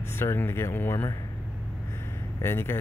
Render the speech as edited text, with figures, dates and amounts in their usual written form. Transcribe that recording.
Starting to get warmer. And you guys